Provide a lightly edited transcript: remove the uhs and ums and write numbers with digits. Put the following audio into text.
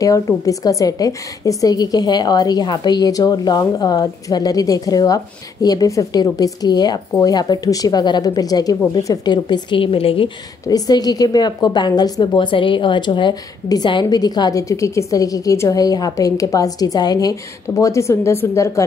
है और 2 पीस का सेट है, इस तरीके के है। और यहाँ पे ये जो लॉन्ग ज्वेलरी देख रहे हो आप, ये भी 50 रुपीज़ की है। आपको यहाँ पे ठुशी वगैरह भी मिल जाएगी, वो भी 50 रुपीज़ की ही मिलेगी। तो इस तरीके के मैं आपको बैंगल्स में बहुत सारे जो है डिज़ाइन भी दिखा देती हूँ कि किस तरीके की जो है यहाँ पे इनके पास डिज़ाइन है। तो बहुत ही सुंदर सुंदर।